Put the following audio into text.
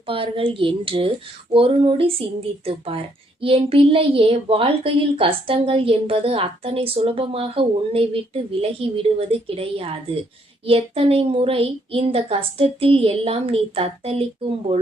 இருப்பார்கள் என்று ஒரு நொடி சிந்தித்துப் பார். என் பிள்ளையே, வாழ்க்கையில் கஷ்டங்கள் என்பது அத்தனை சுலபமாக உன்னை விட்டு விலகி விடுவது கிடையாது. எத்தனை முறை இந்த கஷ்டத்தில் எல்லாம் நீ தத்தளிக்கும்.